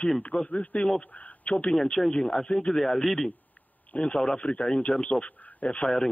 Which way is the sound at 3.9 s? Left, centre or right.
Left.